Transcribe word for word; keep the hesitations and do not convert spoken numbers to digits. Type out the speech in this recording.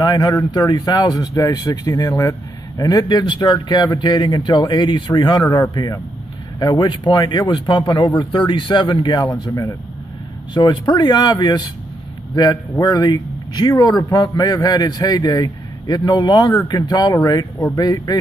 nine hundred thirty thousandths dash sixteen inlet, and it didn't start cavitating until eighty-three hundred R P M, at which point it was pumping over thirty-seven gallons a minute. So it's pretty obvious that where the Gerotor pump may have had its heyday, it no longer can tolerate or ba-